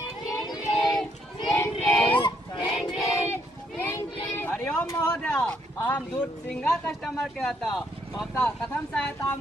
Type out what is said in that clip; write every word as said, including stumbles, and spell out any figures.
हरि ओम महोदय, अहं दूत सिंह कस्टमर केयर भवतः कथं सहायतां?